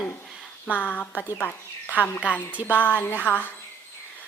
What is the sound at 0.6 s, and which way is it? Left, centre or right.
Speech, left.